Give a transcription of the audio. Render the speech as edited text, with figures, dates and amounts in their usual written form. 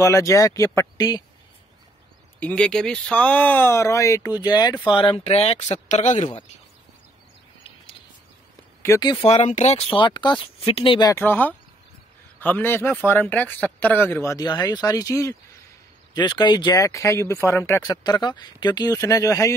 वाला जैक, ये पट्टी इंगे के भी सारा A to Z Farmtrac 70 का गिरवा दिया, क्योंकि फार्म ट्रैक 60 का फिट नहीं बैठ रहा। हमने इसमें फार्म ट्रैक 70 का गिरवा दिया है। ये सारी चीज जो इसका ये जैक है ये भी फार्म ट्रैक 70 का, क्योंकि उसने जो है ये।